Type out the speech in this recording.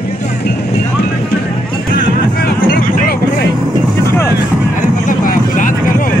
अरे मतलब डांस करो।